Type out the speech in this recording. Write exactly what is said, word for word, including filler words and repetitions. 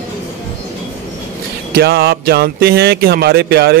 क्या आप जानते हैं कि हमारे प्यारे।